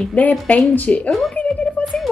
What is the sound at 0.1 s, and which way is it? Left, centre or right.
Speech, left.